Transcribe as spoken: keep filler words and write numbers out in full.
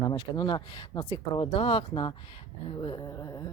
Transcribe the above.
Мешкає. Ну, на, на цих проводах, на е,